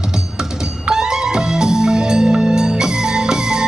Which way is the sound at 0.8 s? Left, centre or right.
Centre.